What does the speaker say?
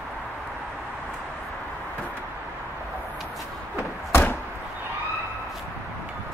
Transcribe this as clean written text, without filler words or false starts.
(no speech)